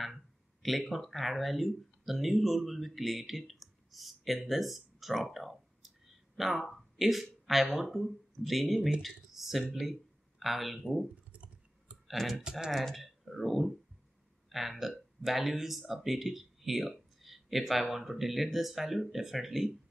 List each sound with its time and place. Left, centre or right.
0.0 s speech: centre
11.3 s clicking: right
12.1 s speech: centre
12.4 s speech: centre
12.7 s speech: centre